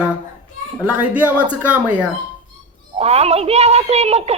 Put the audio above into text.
लगा हे देवाचं काम आहे या. हा, मग देवाचं आहे मग.